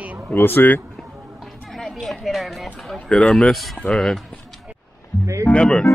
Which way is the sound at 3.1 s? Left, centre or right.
Left.